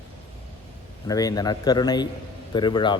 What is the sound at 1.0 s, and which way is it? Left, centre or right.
Speech, centre.